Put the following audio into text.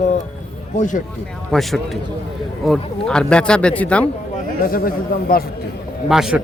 65। 65। ও আর বেচা বেচি দাম? বেচা বেশি দাম 62। 62।